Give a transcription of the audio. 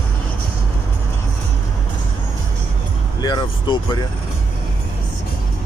Лера в ступоре.